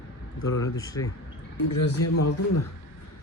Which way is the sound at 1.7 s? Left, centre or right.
Left.